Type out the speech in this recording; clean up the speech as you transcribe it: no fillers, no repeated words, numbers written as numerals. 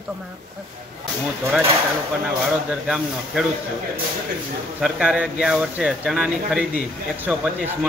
હું ધોરાજી તાલુકાના વાડોદર ગામનો ખેડૂત છું. સરકારે ગયા વર્ષે ચણાની ખરીદી 125 મણ.